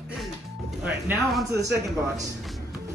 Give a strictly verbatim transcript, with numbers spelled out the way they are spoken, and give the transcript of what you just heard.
All right, now onto the second box.